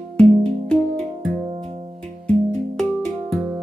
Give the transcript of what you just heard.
(no speech)